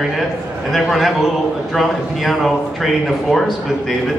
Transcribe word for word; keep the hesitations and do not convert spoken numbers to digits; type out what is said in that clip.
And then we're going to have a little drum and piano trading of fours with David.